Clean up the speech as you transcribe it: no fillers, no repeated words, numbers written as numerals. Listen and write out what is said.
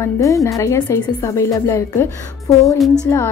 வந்து நிறைய சைஸஸ் அவைலபிளாக இருக்குது. 4 இன்ச்சில்.